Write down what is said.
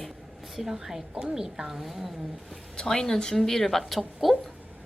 치러 갈 겁니다. 저희는 준비를 마쳤고.